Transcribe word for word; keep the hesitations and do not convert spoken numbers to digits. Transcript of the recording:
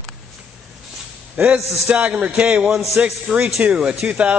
This is stock number K one six three two, a two thousand.